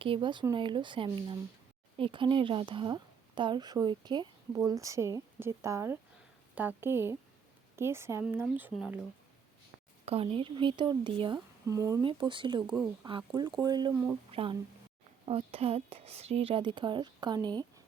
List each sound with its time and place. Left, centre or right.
0.0 s a woman's voice: centre
10.1 s speech: right
12.7 s speech: centre
13.1 s a woman's voice: centre
14.3 s speech: right